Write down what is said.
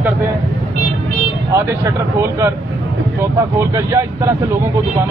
करते हैं, आधे शटर खोलकर, चौथा खोलकर या इस तरह से लोगों को दुकानों।